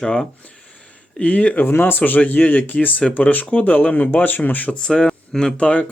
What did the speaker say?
І в нас вже є якісь перешкоди, але ми бачимо, що це не так.